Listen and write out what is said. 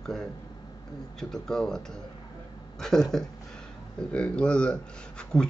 Такая чудаковатая. Такая глаза в кучу.